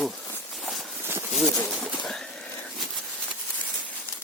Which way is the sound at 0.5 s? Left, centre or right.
Centre.